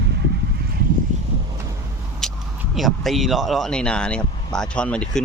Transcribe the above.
นี่ครับตีเลาะเลาะในนานี่ครับปลาช่อนมันจะขึ้น